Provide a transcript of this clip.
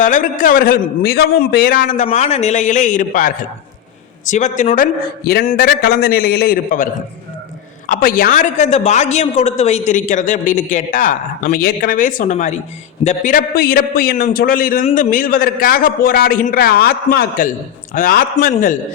அளவிற்கு அவர்கள் மிகவும் பேரானந்தமான நிலையிலே இருப்பார்கள். சிவத்தினுடன் இரண்டர கலந்த நிலையிலே இருப்பவர்கள். அப்ப யாருக்கு அந்த பாக்கியம் கொடுத்து வைத்திருக்கிறது அப்படின்னு கேட்டா, நம்ம ஏற்கனவே சொன்ன மாதிரி இந்த பிறப்பு இறப்பு என்னும் சுழலிலிருந்து மீள்வதற்காக போராடுகின்ற ஆத்மாக்கள், அந்த ஆத்மன்கள்.